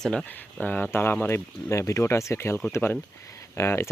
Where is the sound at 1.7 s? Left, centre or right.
Left.